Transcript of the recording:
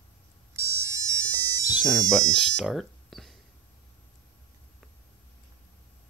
Center button start.